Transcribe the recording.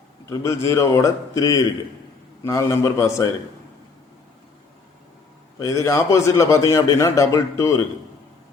000ஓட 3 இருக்குது. நாலு number pass ஆகிருக்கு. இப்போ இதுக்கு ஆப்போசிட்டில் பார்த்தீங்க அப்படின்னா 22 இருக்குது.